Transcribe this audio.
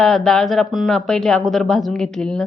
डाळ जर आपण पहिले अगोदर भाजून घेतलेली.